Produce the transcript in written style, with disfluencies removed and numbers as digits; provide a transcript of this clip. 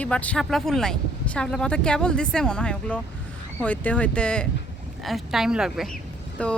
But শাপলা ফুল নাই, শাপলা পাতা কেবল দিছে মনে হয়, ওগুলো হইতে হইতে টাইম লাগবে। তো।